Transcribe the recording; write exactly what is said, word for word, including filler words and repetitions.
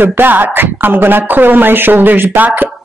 The back, I'm gonna coil my shoulders back.